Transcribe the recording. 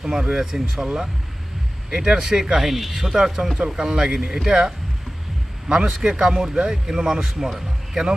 বর্তমান রয়েছে ইনশাল্লাহ। এটার সেই কাহিনী, সুতার চঞ্চল কালনাগিনী। এটা মানুষকে কামড় দেয় কিন্তু মানুষ মরে না। কেন?